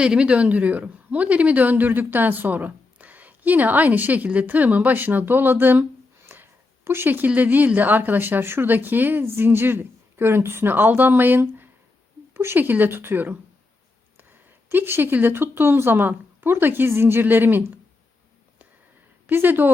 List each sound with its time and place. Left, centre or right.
0.0 s speech: centre
6.2 s a sound: right
7.3 s speech: right
14.7 s speech: right
19.3 s speech: right